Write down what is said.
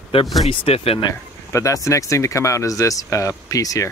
They're pretty stiff in there. But that's the next thing to come out is this piece here.